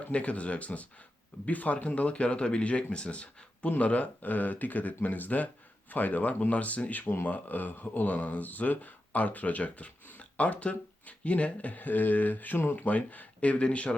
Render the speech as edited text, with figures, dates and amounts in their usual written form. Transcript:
Ne katacaksınız? Bir farkındalık yaratabilecek misiniz? Bunlara dikkat etmenizde fayda var. Bunlar sizin iş bulma olanağınızı artıracaktır. Artı yine şunu unutmayın. Evden iş.